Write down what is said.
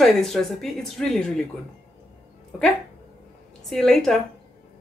Try this recipe, it's really, really good. Okay? See you later.